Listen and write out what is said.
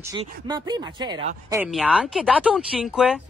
Ma prima c'era e mi ha anche dato un 5.